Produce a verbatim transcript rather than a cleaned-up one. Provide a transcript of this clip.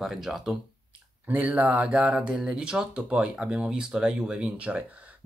Pareggiato. Nella gara delle diciotto poi abbiamo visto la Juve vincere.